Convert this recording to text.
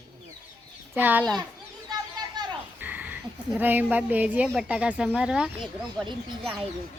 ચાલો, રહીમબા બેજીએ બટાકા સમારવા. એકરો ભરીને પીઝા આવી.